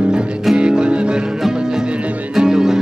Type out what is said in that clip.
كي يكون بالرقص في البنات.